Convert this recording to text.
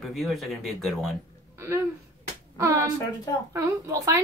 Review, or is it going to be a good one? It's hard to tell. We'll find.